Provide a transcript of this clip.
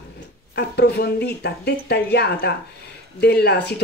Approfondita, dettagliata della situazione.